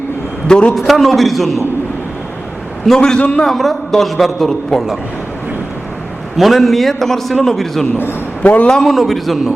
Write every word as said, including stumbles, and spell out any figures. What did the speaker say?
দরুদটা নবীর জন্য, নবীর জন্য আমরা দশ বার দরুদ পড়লাম। মনের নিয়ত আমার ছিল নবীর জন্য, পড়লামও নবীর জন্য।